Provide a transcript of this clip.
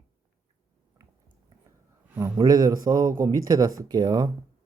원래대로 써고 밑에다 쓸게요.